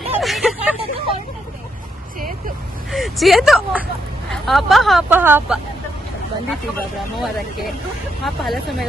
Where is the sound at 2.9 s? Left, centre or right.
Centre.